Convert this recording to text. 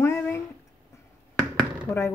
Mueven por